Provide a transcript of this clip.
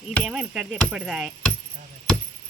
ఇదేమో వెనకటిది ఎప్పటిదాయే.